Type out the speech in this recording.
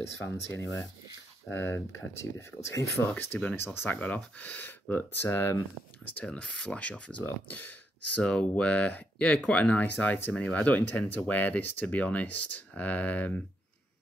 It's fancy anyway. Kind of too difficult to get in focus, to be honest. I'll sack that off. But let's turn the flash off as well. So yeah, quite a nice item anyway. I don't intend to wear this, to be honest.